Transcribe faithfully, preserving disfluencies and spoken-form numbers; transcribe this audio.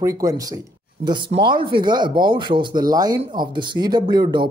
frequency. The small figure above shows the line of the C W Doppler.